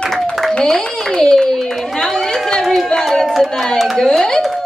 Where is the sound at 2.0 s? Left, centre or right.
Centre.